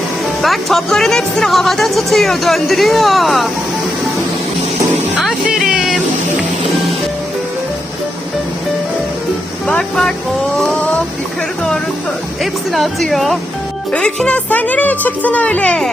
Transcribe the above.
Bak topların hepsini havada tutuyor, döndürüyor. Aferin. Bak bak, hop yukarı doğru hepsini atıyor. Öykü Naz, sen nereye çıktın öyle?